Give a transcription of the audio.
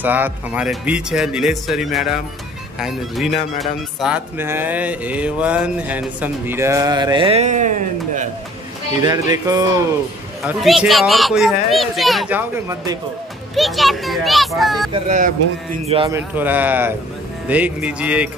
साथ हमारे बीच है Lileshwari madam and Reena madam, साथ में है A1 handsome leader and इधर देखो, और पीछे और कोई है, देखना चाहोगे? मत देखो, पीछे तो देखो। पार्टी कर रहा है, बहुत इंजॉयमेंट हो रहा है, देख लीजिए।